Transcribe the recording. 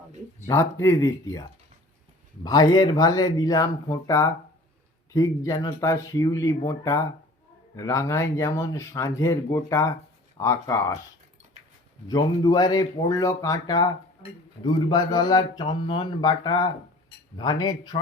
ভ্রাতৃদ্বিতীয়া। ভাইয়ের ভালে দিলাম ফোঁটা, ঠিক যেন তা শিউলি বোঁটা, রাঙায় যেমন সাঁঝের গোটা আকাশ। যমদুয়ারে পড়ল কাঁটা, দুর্বাদলার চন্দন বাটা, ধানের।